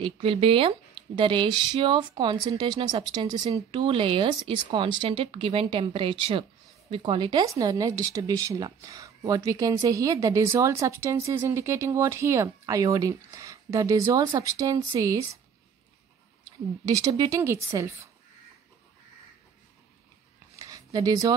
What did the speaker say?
Equilibrium, the ratio of concentration of substances in two layers is constant at given temperature. We call it as Nernst distribution law. What we can say here, the dissolved substance is indicating what here? Iodine. The dissolved substance is distributing itself. The dissolved